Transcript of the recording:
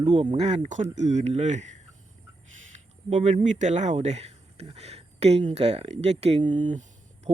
ร่วมงานคนอื่นเลย บ่แม่นมีแต่ลาวเดะ เก่งก็อย่าเก่ง